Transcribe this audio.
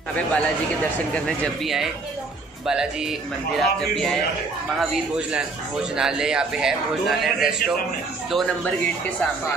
यहाँ पे बालाजी के दर्शन करने जब भी आए, बालाजी मंदिर आप जब भी आए, महावीर भोजनालय यहाँ पे है, भोजनालय restro 2 number gate के सामने।